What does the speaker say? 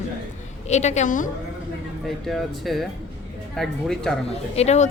এটা কেমন? এটা আছে 1 ভরি 4 আনাতে। এটা।